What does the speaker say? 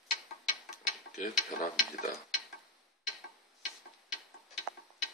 이렇게 변합니다.